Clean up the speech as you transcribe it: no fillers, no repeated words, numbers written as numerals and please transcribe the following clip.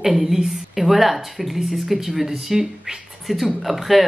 Elle est lisse. Et voilà, tu fais glisser ce que tu veux dessus, c'est tout. Après,